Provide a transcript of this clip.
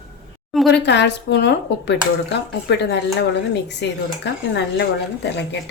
നമുക്കൊരു 1/4 സ്പൂണോളം ഉപ്പിട്ട് കൊടുക്കാം. ഉപ്പിട്ട് നല്ലപോലെ ഒന്ന് മിക്സ് ചെയ്ത് കൊടുക്കാം. നല്ലപോലെ ഒന്ന് തിളക്കട്ടെ.